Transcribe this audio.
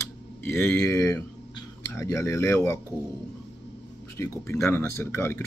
Yeye hajalelewa sijui kupingana na serikali kitu.